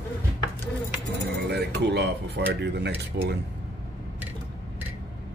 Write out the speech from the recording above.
I'm gonna let it cool off before I do the next spooling.